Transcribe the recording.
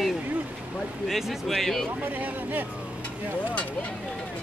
This is way over. Somebody have a net. Yeah.